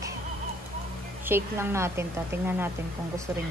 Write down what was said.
Shake lang natin to. Tingnan natin kung gusto rin.